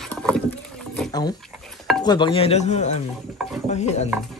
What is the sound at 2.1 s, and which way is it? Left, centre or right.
Speech, centre.